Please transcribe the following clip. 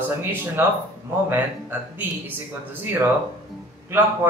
Summation of moment at D is equal to 0, clockwise.